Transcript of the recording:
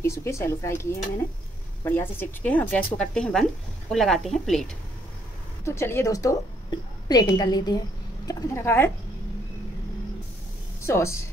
सूखे shallow fry किए हैं मैंने, बढ़िया से सिक चुके हैं। अब गैस को करते हैं बंद और लगाते हैं प्लेट। तो चलिए दोस्तों प्लेटिंग कर लेते हैं। क्या मैंने रखा है सॉस।